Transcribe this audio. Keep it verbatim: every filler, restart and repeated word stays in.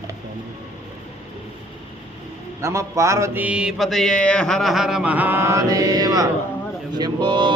నమ పార్వతీపతయే హర హర మహాదేవ శంభో.